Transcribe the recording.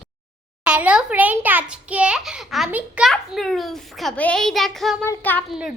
Hello friend, আজকে আমি cup noodles খাবো। এই দেখো আমার কাপ নুডলস।